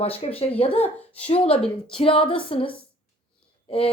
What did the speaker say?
Başka bir şey. Ya da şu olabilir. Kiradasınız.